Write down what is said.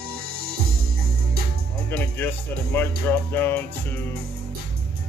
I'm gonna guess that it might drop down to